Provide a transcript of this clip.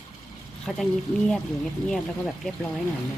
เขาจะเงียบๆอยู่เงียบๆแล้วก็แบบเรียบร้อยหน่อยนึง